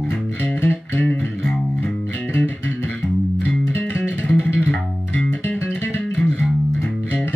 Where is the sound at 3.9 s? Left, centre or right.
Left.